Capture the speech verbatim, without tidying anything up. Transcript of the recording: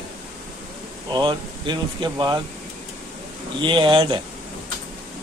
और फिर उसके बाद ये ऐड है।